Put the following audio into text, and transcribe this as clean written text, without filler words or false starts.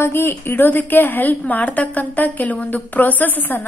ಇಡೋದಕ್ಕೆ help ಮಾಡ್ತಕ್ಕಂತ ಕೆಲವೊಂದು processes ಅನ್ನ.